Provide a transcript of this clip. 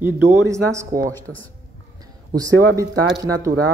E dores nas costas. O seu habitat natural.